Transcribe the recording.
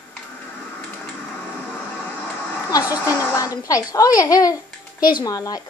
I was just in a random place. Oh yeah, here's my like.